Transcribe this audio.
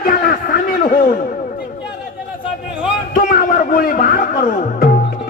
राजाला सामील होऊन तितक्या राजाला सामील होऊन तुम्हावर गोळीबार करू.